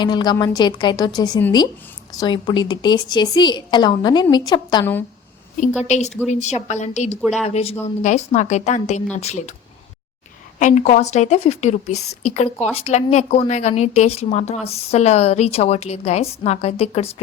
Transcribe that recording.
ఫైనల్గా మన చేతికి అయితే వచ్చేసింది. సో ఇప్పుడు ఇది టేస్ట్ చేసి ఎలా ఉందో నేను మీకు చెప్తాను. ఇంకా టేస్ట్ గురించి చెప్పాలంటే ఇది కూడా యావరేజ్గా ఉంది గైస్. నాకైతే అంతేం నచ్చలేదు. అండ్ కాస్ట్ అయితే 50 రూపీస్. ఇక్కడ కాస్ట్లు అన్నీ ఎక్కువ ఉన్నాయి కానీ టేస్ట్లు మాత్రం అస్సలు రీచ్ అవ్వట్లేదు గైస్. నాకైతే ఇక్కడ.